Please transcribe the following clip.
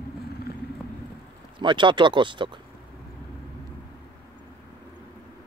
Majd csatlakoztok.